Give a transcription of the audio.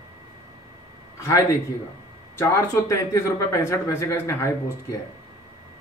High देखिएगा, 433 रुपये 65 पैसे का इसने हाई पोस्ट किया है।